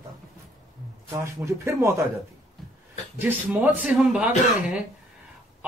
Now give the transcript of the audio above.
काश मुझे फिर मौत आ जाती। जिस मौत से हम भाग रहे हैं।